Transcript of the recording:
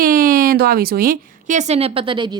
င်းသွားပြီဆိုရင်လျှပ်စစ်နဲ့ပတ်သက်တဲ့ပ